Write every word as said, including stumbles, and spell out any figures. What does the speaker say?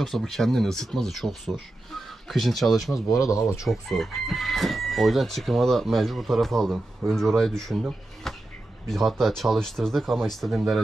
Yoksa bu kendini ısıtması çok zor. Kışın çalışmaz. Bu arada hava çok soğuk. O yüzden çıkıma da mecbur bu tarafa aldım. Önce orayı düşündüm. Bir hatta çalıştırdık ama istediğim derece.